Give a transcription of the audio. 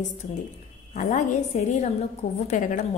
ఇస్తుంది. అలాగే శరీరంలో కొవ్వు పెరగడం.